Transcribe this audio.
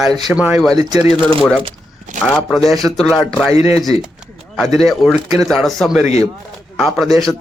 അലക്ഷ്യമായി വലിച്ചെറിയുന്നത് മൂലം ആ പ്രദേശത്തുള്ള ഡ്രൈനേജ് അതിലെ ഒഴുക്കിന് തടസ്സം വരികയും ആ പ്രദേശത്ത്.